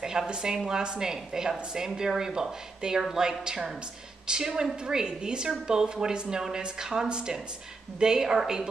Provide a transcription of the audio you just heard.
They have the same last name. They have the same variable. They are like terms. 2 and 3, these are both what is known as constants. They are able